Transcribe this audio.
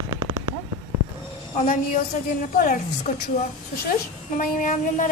Ona mi ostatnio na polar wskoczyła. Słyszysz? Normalnie miałam ją na